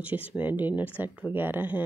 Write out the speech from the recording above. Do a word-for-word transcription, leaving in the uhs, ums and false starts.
इसमें dinner set वगैरह हैं।